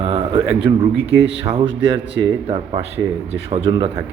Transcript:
একজন রুগীকে সাহস দেওয়ার চেয়ে তার পাশে যে স্বজনরা থাকে।